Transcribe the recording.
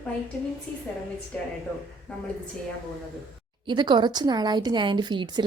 Vitamin C serum വെച്ചിട്ടാണ് കേട്ടോ നമ്മളിത് ചെയ്യാൻ പോകുന്നത്. ഇത് കുറച്ച് നാളായിട്ട് ഞാൻ എന്റെ ഫീഡ്സിൽ.